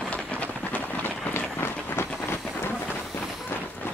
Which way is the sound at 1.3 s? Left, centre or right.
Left.